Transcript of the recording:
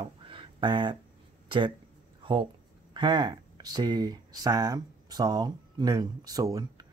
8 7 6 5 4 3 2 1 0